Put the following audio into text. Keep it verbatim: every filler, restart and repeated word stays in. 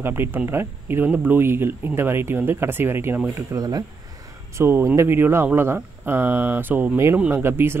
Update பண்ணுறேன். இது வந்து ப்ளூ ஈகிள், இந்த வெரைட்டி வந்து கடைசி வெரைட்டி நம்மகிட்ட இருக்கிறதுல. ஸோ இந்த வீடியோவில் அவ்வளோதான். ஸோ மேலும் நான் கப்பீஸில்.